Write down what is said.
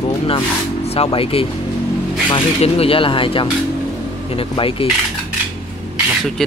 4 5 6 7 kỳ. Mã số 9 có giá là 200. Thì này có 7 kỳ. Mã số 9.